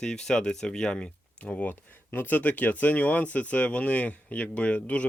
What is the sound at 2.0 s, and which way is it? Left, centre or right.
Speech, left.